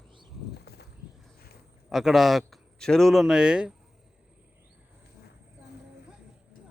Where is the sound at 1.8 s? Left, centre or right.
Centre.